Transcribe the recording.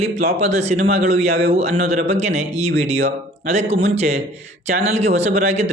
Flap ಆದ ಸಿನಿಮಾಗಳು ಯಾವ್ಯಾವು ಅನ್ನೋದರ ಬಗ್ಗೆನೇ ಈ ವಿಡಿಯೋ. ಅದಕ್ಕೂ ಮುಂಚೆ ಚಾನಲ್ಗೆ ಹೊಸಬರಾಗಿದ್ದರೆ.